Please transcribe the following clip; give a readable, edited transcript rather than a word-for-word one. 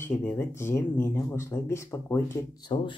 Себебі тізем мені осылай беспокоить етті. Сол.